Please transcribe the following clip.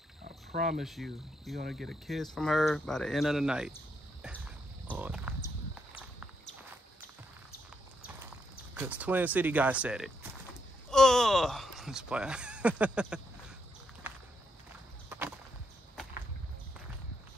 I promise you, you're gonna get a kiss from her by the end of the night. Oh. Because Twin City Guy said it. Oh, I'm just playing.